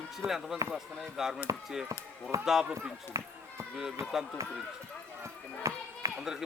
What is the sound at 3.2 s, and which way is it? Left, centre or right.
Speech, right.